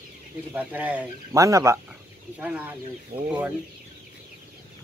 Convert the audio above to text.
Itu baterai. Mana, Pak? Di sana di kebun.